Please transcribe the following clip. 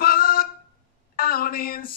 Down in.